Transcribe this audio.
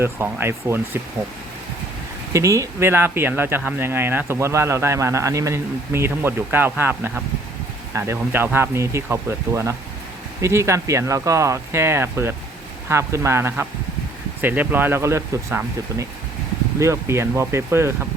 ของ iPhone 16 ทีนี้เวลาเปลี่ยนเราจะทำยังไงนะ สมมติว่าเราได้มานะ อันนี้มันมีทั้งหมดอยู่ 9 ภาพนะครับ เดี๋ยวผมจะเอาภาพนี้ที่เขาเปิดตัวเนาะ วิธีการเปลี่ยนเราก็แค่เปิดภาพขึ้นมานะครับ เสร็จเรียบร้อยเราก็เลือกจุด 3 จุดตัวนี้ เลือกเปลี่ยน wallpaper ครับ